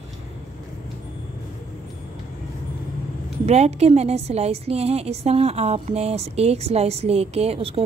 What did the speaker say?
Bread के मैंने slice लिए हैं। इस तरह आपने एक स्लाइस लेके उसको